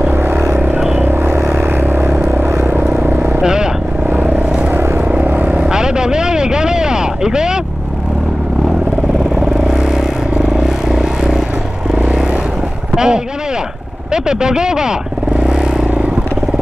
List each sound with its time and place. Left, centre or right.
0.1 s vehicle: right
3.3 s vehicle: centre
4.1 s vehicle: right
5.6 s vehicle: centre
9.4 s vehicle: centre
12.9 s a sound: centre
14.1 s speech: centre
15.4 s vehicle: centre